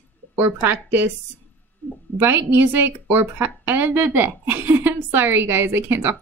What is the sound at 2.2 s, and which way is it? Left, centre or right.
A woman's voice, right.